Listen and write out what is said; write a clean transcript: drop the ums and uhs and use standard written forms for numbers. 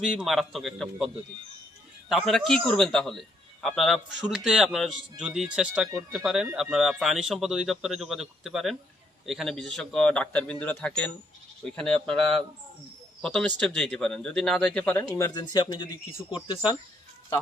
খুবই মারাত্মক একটা পদ্ধতি। তা আপনারা কি করবেন তাহলে? আপনারা শুরুতে আপনারা যদি চেষ্টা করতে পারেন, আপনারা প্রাণী সম্পদ অধিদপ্তরে যোগাযোগ করতে পারেন। এখানে বিশেষজ্ঞ ডাক্তারবিন্দুরা থাকেন, ওইখানে আপনারা প্রথম স্টেপ যাইতে পারেন। যদি না যাইতে পারেন, ইমার্জেন্সি আপনি যদি কিছু করতে চান।